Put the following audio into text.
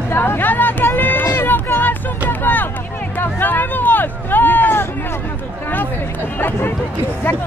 יאללה גליל, לא קרה שום דבר! תרימו ראש! יופי.